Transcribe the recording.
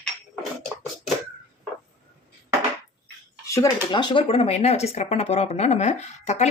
Sugar எடுத்துக்கலாம். Sugar கூட நம்ம என்ன வச்சு ஸ்க்ரப் பண்ண போகிறோம் அப்படின்னா, நம்ம தக்காளி.